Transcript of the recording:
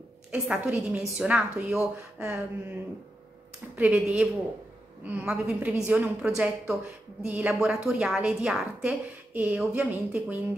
È stato ridimensionato. Io prevedevo, avevo in previsione un progetto di laboratoriale di arte e ovviamente quindi.